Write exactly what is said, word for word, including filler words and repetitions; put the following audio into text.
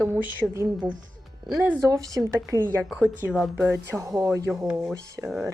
Тому що він був не зовсім такий, як хотіла б цього його ось.